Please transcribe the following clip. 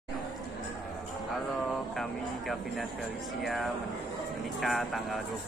Halo, kami Gavin dan Felicia menikah tanggal